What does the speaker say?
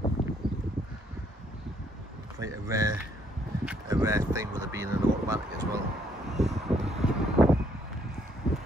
Quite a rare thing with it being an automatic as well.